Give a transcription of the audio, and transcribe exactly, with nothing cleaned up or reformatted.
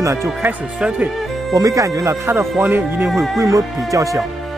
呢就开始衰退。我们感觉呢，它的皇陵一定会规模比较小。